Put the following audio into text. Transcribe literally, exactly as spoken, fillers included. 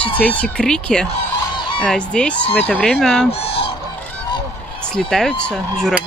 Эти крики. Здесь в это время слетаются журавли.